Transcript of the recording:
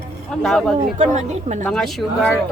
Tawag nito, mga sugar.